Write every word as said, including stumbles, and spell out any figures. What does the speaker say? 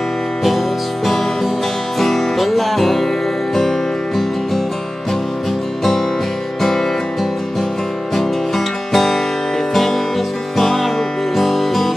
Best friends for life. If heaven was so far away.